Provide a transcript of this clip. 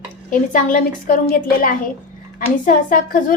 हे मी चांगलं मिक्स करून घेतलेलं आहे. आणि सहसा खजूर.